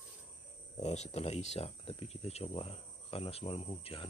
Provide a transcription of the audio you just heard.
setelah Isya, tapi kita coba karena semalam hujan.